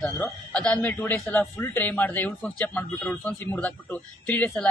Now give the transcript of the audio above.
ಅಂದರು. ಅದಾದ್ಮೇಲೆ 2 ಡೇಸ್ ಎಲ್ಲ ಫುಲ್ ಟ್ರೈ ಮಾಡಿದೆ. ಇವಳು ಫೋನ್ ಸ್ವಿಚ್ ಮಾಡಿಬಿಟ್ರು, ಇವಳು ಫೋನ್ ಸಿಮ್ ಮುರಿದಾಕ್ಬಿಟ್ಟು 3 ಡೇಸ್ ಎಲ್ಲ.